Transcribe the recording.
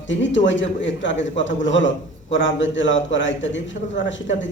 তিনি তো ওই যে একটু আগে যে কথাগুলো হলো, কোরআন তেলাওয়াত করা ইত্যাদি বিষয়গুলো তারা শিক্ষা।